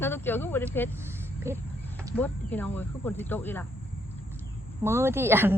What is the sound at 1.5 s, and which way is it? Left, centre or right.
Speech, centre.